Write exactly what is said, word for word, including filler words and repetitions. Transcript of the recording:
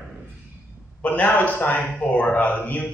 But now it's time for uh, the new.